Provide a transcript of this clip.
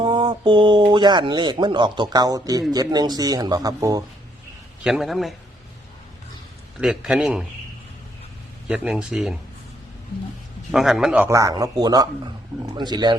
ปู่ย่านเลขมันออกตัวเก่าติ 714 หั่นบ่ครับปู่ เขียนไว้นำแน่ เลขแค่นิ่ง 714 นี่ บางหันมันออกล่างเนาะปู่เนาะ มันสิแล่น